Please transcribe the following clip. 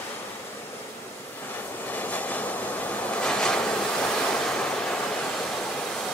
(no speech)